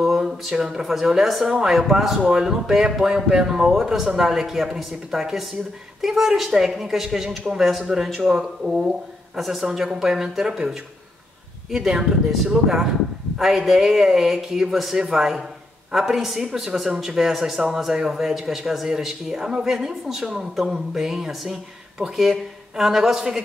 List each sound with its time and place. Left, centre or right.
0.0 s speech: centre
9.3 s a man's voice: centre